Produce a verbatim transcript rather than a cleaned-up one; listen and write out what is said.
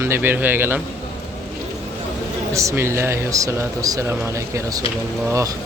বের হয়ে গেলাম। বিসমিল্লাহ, সালাতু ওয়াসসালামু আলাইকা রাসূলুল্লাহ।